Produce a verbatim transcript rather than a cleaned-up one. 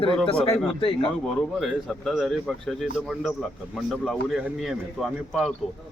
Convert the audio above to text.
तसं काही होतंय का? मग बरोबर आहे, सत्ताधारी पक्षाचे इथं मंडप लागतात, मंडप लागू नये हा नियम आहे, तो आम्ही पाळतो.